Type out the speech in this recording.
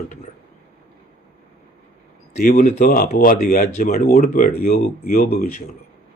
అంటున్నాడు. దేవునితో అపవాది వ్యాజ్యమాడి ఓడిపోయాడు యోబు విషయంలో.